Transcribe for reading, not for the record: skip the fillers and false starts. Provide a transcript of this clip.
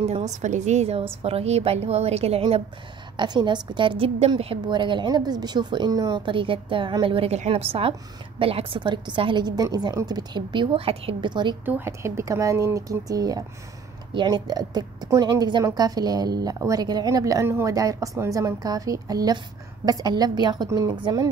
عندنا وصفة لذيذة، وصفة رهيبة اللي هو ورق العنب. في ناس كتار جدا بيحبوا ورق العنب، بس بيشوفوا انه طريقة عمل ورق العنب صعب. بالعكس طريقته سهلة جدا، إذا انت بتحبيه حتحبي طريقته، حتحبي كمان انك انت يعني تكون عندك زمن كافي لورق العنب، لأنه هو داير أصلا زمن كافي. اللف بس اللف بياخد منك زمن.